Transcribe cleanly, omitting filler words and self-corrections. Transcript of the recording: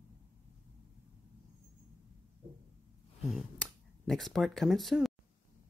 Next part coming soon.